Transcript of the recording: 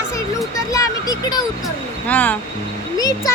साईडला उतरले, आम्ही तिकडे उतरलो. मी.